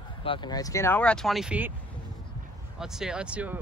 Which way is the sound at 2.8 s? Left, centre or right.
Centre.